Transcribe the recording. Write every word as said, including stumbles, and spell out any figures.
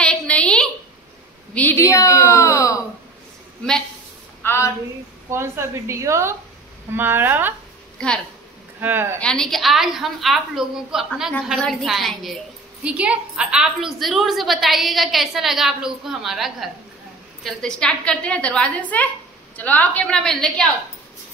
एक नई वीडियो। मैं और कौन सा वीडियो? हमारा घर घर, यानी कि आज हम आप लोगों को अपना, अपना घर, घर दिखाएंगे, ठीक है। और आप लोग जरूर से बताइएगा कैसा लगा आप लोगों को हमारा घर। चलते स्टार्ट करते हैं दरवाजे से। चलो आओ कैमरामैन लेके आओ।